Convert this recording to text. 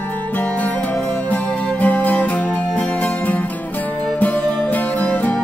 (no speech)